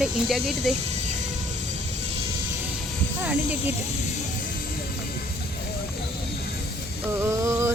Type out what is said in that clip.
India gate ദേ, അതാണ് India gate. ഓ.